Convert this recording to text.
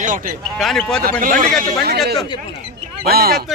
కానీ పోతే పోయింది. బండికెత్తు, బండికెత్తు, బండికెత్తు.